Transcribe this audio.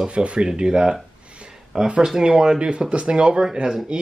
So feel free to do that. First thing you want to do, flip this thing over. It has an E.